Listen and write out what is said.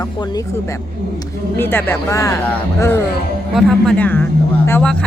คนนี่คือแบบ มีแต่แบบว่า เออบ่ธรรมดา แต่ว่า